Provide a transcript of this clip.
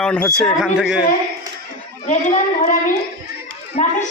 হচ্ছে এখান থেকে। রেজলান ঘরামি।